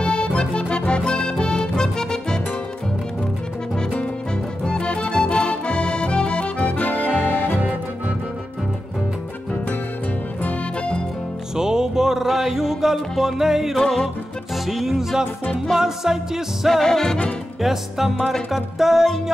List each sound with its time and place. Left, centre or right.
0.0 s accordion: left
4.6 s accordion: left
7.0 s music: right
11.5 s music: centre
13.4 s music: centre
13.7 s music: centre
14.7 s music: centre
16.8 s music: centre
17.6 s music: centre